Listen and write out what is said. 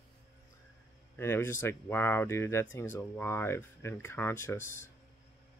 And it was just like, wow, dude, that thing's alive and conscious.